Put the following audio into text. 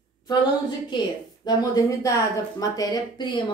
Falando de quê? Da modernidade, da matéria-prima.